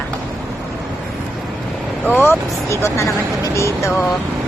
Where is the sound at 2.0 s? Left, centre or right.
Left.